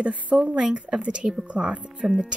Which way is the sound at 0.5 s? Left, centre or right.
Right.